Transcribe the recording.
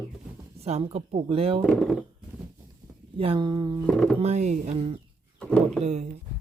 สามกระปุกแล้ว ยังไม่อันหมดเลย